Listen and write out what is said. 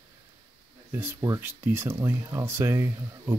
This works decently, I'll say.